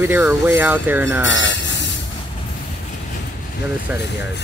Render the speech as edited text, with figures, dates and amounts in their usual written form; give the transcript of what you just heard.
They were way out there in the other side of the yard.